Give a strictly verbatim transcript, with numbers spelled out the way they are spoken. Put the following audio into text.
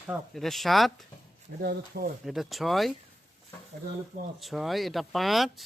সাত। এটা সাত। এটা হলো ছয়। এটা ছয়। এটা হলো পাঁচ। ছয়, এটা পাঁচ।